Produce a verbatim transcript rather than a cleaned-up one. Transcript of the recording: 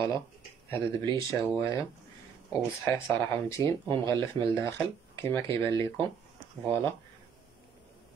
Voilà، هذا دبليج هوايا وصحيح صراحة متين ومغلف من الداخل كما كيبان لكم. Voilà.